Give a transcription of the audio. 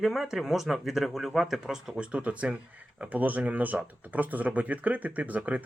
можна відрегулювати просто ось тут оцим положенням ножа. Тобто просто зробити відкритий тип, закритий.